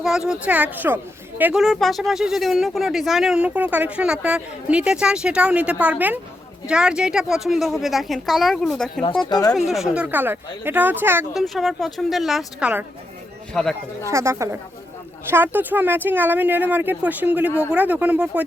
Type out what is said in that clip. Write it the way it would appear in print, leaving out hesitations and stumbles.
গজ হচ্ছে 100। এগুলোর পাশাপাশি যদি অন্য কোনো ডিজাইনের অন্য কোনো কালেকশন আপনারা নিতে চান, সেটাও নিতে পারবেন, যার যেটা পছন্দ হবে। দেখেন কালারগুলো, দেখেন কত সুন্দর সুন্দর কালার। এটা হচ্ছে একদম সবার পছন্দের লাস্ট কালার, সাদা কালার। সাদা কালার। সার্থ ছোঁয়া ম্যাচিং, আলামিন রেলওয়ে মার্কেট, পশ্চিমগলি, বগুড়া, দোকান নম্বর।